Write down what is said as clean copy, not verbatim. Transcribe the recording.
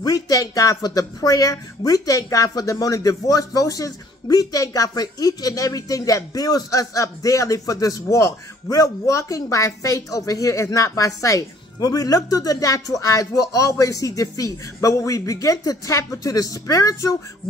We thank God for the prayer. We thank God for the morning devotions. We thank God for each and everything that builds us up daily for this walk. We're walking by faith over here and not by sight. When we look through the natural eyes, we'll always see defeat. But when we begin to tap into the spiritual,